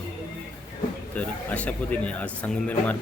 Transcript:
तर अशा पद्धतीने आज संगमनेर मार्केट.